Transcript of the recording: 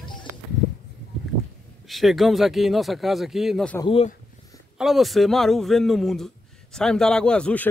Chegamos aqui em nossa casa, aqui, nossa rua. Olha você, Maru vendo no mundo. Saímos da Lagoa Azul,